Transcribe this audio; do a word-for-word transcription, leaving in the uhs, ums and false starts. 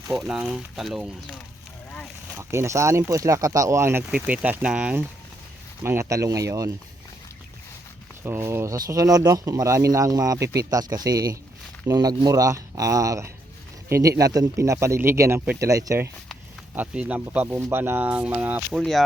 Po ng talong. Okay, nasa anim po sila katao ang nagpipitas ng mga talong ngayon. So sa susunod, no, marami na ang mapipitas kasi nung nagmura, ah, hindi natin pinapaliligan ng fertilizer at pinapabomba ng mga foliar.